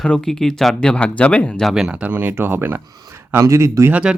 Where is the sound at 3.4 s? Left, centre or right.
Right.